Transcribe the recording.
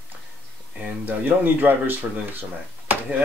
And you don't need drivers for Linux or Mac.